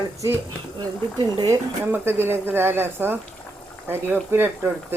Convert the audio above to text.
ഇറച്ചി വെന്തിട്ടുണ്ട്. നമുക്കിതിലേക്ക് ധാരാളം കരിവേപ്പില ഇട്ട് കൊടുത്ത്.